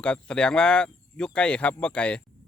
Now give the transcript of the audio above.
ก็แสดงว่าอยู่ใกล้ครับบ่ไกล